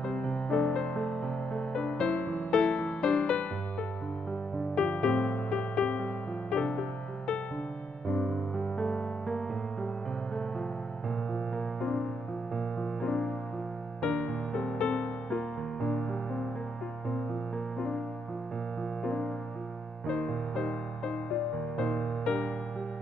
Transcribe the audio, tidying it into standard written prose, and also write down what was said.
(no speech)